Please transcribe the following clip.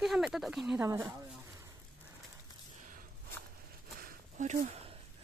Iki sampai tutuk gini ta, Mas. Waduh.